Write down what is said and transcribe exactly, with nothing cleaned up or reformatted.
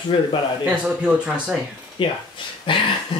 Really bad idea. That's what the people are trying to say. Yeah.